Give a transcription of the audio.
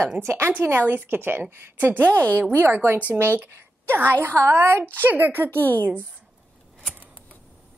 Welcome to Auntie Nellie's Kitchen. Today we are going to make Die Hard sugar cookies.